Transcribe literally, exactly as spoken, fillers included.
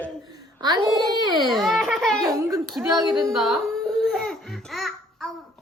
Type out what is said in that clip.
아니, 이게 은근 기대하게 된다.